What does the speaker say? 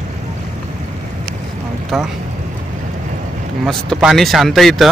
आता मस्त पाणी शांत आहे इथं.